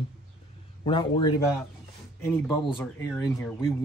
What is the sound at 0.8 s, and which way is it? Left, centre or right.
Speech, centre.